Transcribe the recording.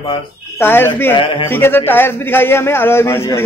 पास। Tyres भी हैं। ठीक है सर, टायर्स भी दिखाइए हमें, अलॉय व्हील्स भी।